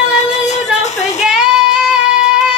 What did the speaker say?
You don't forget.